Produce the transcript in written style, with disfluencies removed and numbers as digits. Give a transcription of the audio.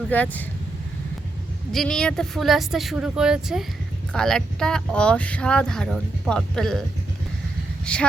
গাছ জিনিয়াতে ফুল আসতে শুরু করেছে, কালারটা অসাধারণ, পার্পল।